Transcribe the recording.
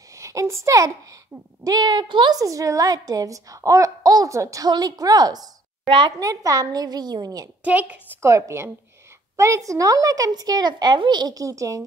Instead, their closest relatives are also totally gross. Arachnid family reunion. Take scorpion. But it's not like I'm scared of every icky thing.